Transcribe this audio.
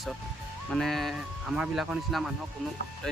মানে আমাৰবিলাকৰ নিচিনা মানুহক কোনো গুৰুত্বই।